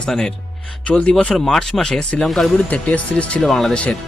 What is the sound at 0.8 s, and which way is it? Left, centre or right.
Speech, left.